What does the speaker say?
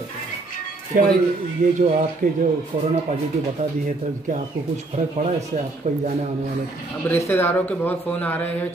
क्या ये जो आपके जो कोरोना पॉजिटिव बता दी है, तो क्या आपको कुछ फर्क पड़ा इससे, आप कहीं जाने आने वाले? अब रिश्तेदारों के बहुत फ़ोन आ रहे हैं।